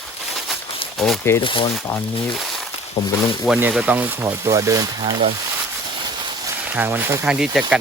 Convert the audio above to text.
โอเคทุกคนตอนนี้ ผมกับลุงอ้วนเนี่ยก็ต้องขอตัวเดินทางก่อน ทางมันค่อนข้างที่จะกัน